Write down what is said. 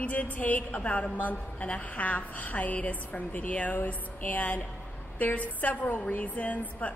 We did take about a month and a half hiatus from videos, and there's several reasons, but